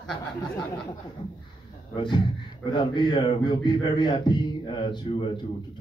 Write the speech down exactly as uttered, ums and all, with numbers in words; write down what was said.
But, but I'll be, uh, we'll be very happy uh, to, uh, to, to.